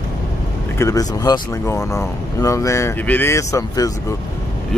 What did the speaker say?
There could have been some hustling going on. You know what I'm saying? If it is something physical, you